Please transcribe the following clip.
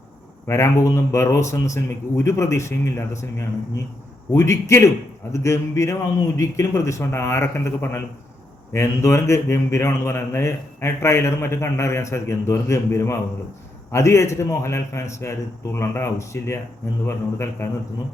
വരാൻ പോകുന്ന ബറോസ് എന്ന സിനിമയ്ക്ക് ഒരു പ്രതീക്ഷയും ഇല്ലാത്ത സിനിമയാണ്. ഇനി ഒരിക്കലും അത് ഗംഭീരമാവുന്ന ഒരിക്കലും പ്രതീക്ഷ വേണ്ട. ആരൊക്കെ എന്തൊക്കെ പറഞ്ഞാലും എന്തോരം ഗംഭീരമാണെന്ന് പറഞ്ഞാൽ എന്നാൽ ആ ട്രെയിലറും മറ്റും കണ്ടറിയാൻ സാധിക്കും എന്തോരം ഗംഭീരമാവുന്നുള്ളത്. അത് വിചാരിച്ചിട്ട് മോഹൻലാൽ ഫാൻസുകാർ തുള്ളേണ്ട ആവശ്യമില്ല എന്ന് പറഞ്ഞുകൊണ്ട് തൽക്കാലം നിർത്തുന്നു.